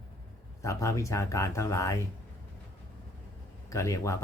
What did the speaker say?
สรรพวิชาการทั้งหลาย ก็เรียกว่า